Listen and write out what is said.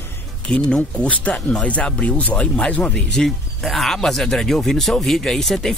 Que não custa nós abrir os olhos mais uma vez. E, ah, mas André, eu vi no seu vídeo, aí você tem.